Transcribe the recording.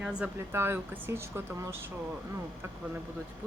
Я заплітаю косичку, тому що, ну, так вони будуть.